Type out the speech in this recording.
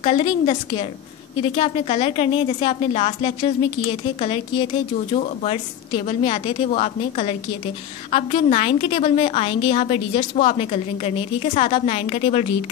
Colouring the square, ये देखिए आपने कलर करने हैं, जैसे आपने लास्ट लेक्चर्स में किए थे, कलर किए थे, जो जो वर्ड्स टेबल में आते थे वो आपने कलर किए थे। अब जो 9 के टेबल में आएंगे यहाँ पे डिजिट्स, वो आपने कलरिंग करनी है, ठीक है। साथ आप 9 का टेबल रीड।